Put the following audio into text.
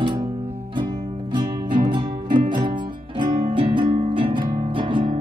(no speech)